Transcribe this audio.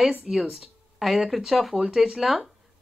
Is used. Either Kirchhoff voltage law,